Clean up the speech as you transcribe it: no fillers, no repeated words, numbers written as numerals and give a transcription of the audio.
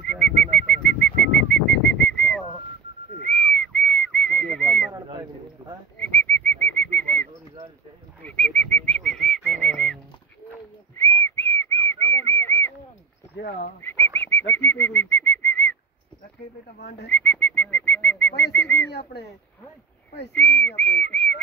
جی ہاں، رکھی پئی کوئی۔ رکھی پئی تاں ونڈ۔ پیسے گھنی اپݨے۔ پیسے گھنی اپݨے۔